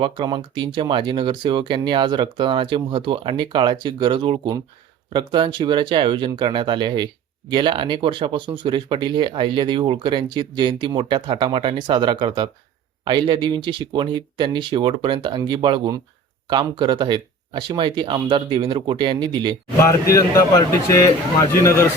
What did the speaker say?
प्रभाग क्रमांक 3चे माजी नगरसेवक यांनी आज रक्तदानाचे महत्त्व आणि काळाची गरज ओळखून रक्तदान शिबिराचे आयोजन करण्यात आले आहे. गेल्या अनेक वर्षापासून सुरेश पाटील हे अहिल्यादेवी होळकर यांची जयंती मोठ्या थाटामाटाने साजरा करतात. अहिल्यादेवींची शिकवण ही त्यांनी शेवटपर्यंत अंगी बाळगून काम करत आहेत, अशी माहिती आमदार देवेंद्र कोठे यांनी दिली. भारतीय जनता पार्टीचे माजी नगर.